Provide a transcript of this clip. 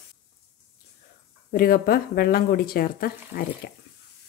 1 cup വെള്ളം കൂടി ചേർത്ത് അരയ്ക്കാം.